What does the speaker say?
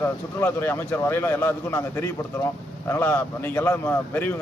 சுற்றுலாத்துறை அமைச்சர் வரையிலும் எல்லாத்துக்கும் நாங்கள் தெரியப்படுத்துகிறோம். அதனால் நீங்கள் எல்லாம் பெரியவங்க.